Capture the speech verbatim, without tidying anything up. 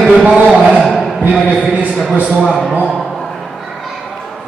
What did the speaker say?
Due parole, prima che finisca questo anno.